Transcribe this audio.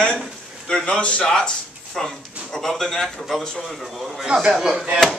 There are no shots from above the neck, or above the shoulders, or below the waist. Not bad look. Yeah.